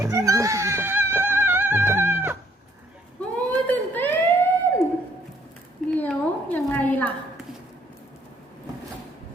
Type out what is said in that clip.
โอ้ยตื่นเต้น เดี๋ยวยังไงล่ะ